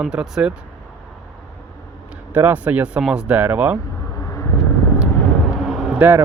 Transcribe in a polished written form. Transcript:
Антрацит. Тераса є сама з дерева. Дерево.